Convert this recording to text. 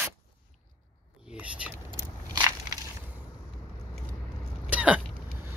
Есть.